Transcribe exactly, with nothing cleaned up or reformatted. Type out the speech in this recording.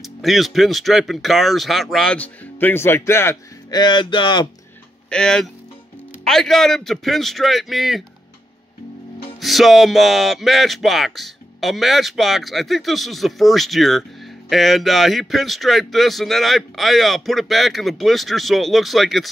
He is pinstriping cars, hot rods, things like that. And, uh, and I got him to pinstripe me some uh, Matchbox. A Matchbox. I think this was the first year. And uh, he pinstriped this, and then I, I uh, put it back in the blister so it looks like it's